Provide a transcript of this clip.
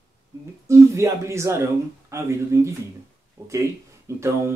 inviabilizarão a vida do indivíduo, ok? Então,